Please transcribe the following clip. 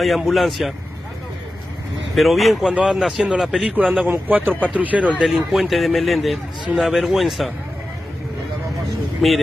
Hay ambulancia. Pero bien, cuando anda haciendo la película, anda con cuatro patrulleros el delincuente de Meléndez. Es una vergüenza. Mire.